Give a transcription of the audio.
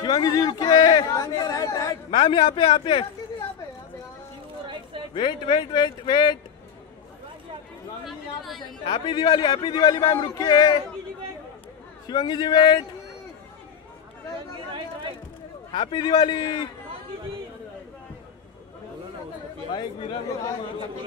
Shivangi जी रुकिए। Ma'am यहाँ पे, यहाँ पे। Wait wait wait wait. Happy Diwali, happy Diwali ma'am, रुकिए। Shivangi ji wait. Happy Diwali.